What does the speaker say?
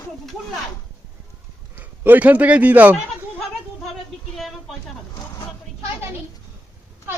ওইখান থেকেই দিয়ে দাও। দুধ হবে, দুধ হবে, বিক্রি হবে, আমার পয়সা হবে। শয়তানি।